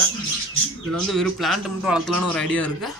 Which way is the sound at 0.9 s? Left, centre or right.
Centre.